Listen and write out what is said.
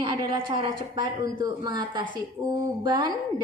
Ini adalah cara cepat untuk mengatasi uban.